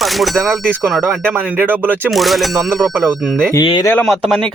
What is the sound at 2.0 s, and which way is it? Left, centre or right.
Speech, centre.